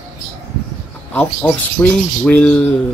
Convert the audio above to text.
Offspring will